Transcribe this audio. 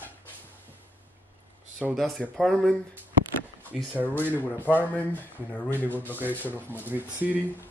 So that's the apartment. It's a really good apartment in a really good location of Madrid City.